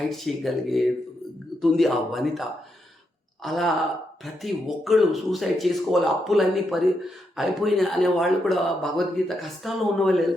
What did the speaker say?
చేయగలిగేతుంది ఆ వనిత. అలా ప్రతి ఒక్కళ్ళు సూసైడ్ చేసుకోవాలి, అప్పులన్నీ అయిపోయినాయి అనే వాళ్ళు కూడా భగవద్గీత కష్టాల్లో ఉన్న వాళ్ళు.